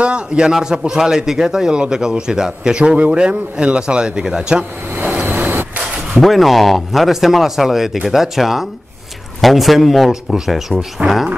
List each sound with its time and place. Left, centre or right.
0.0 s a man's voice: centre
5.0 s vehicle: right
5.5 s vehicle: right
6.1 s speech: centre
11.0 s speech: right